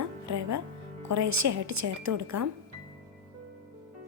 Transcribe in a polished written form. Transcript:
റവ കുറേശ്ശെയായിട്ട് ചേർത്ത് കൊടുക്കാം.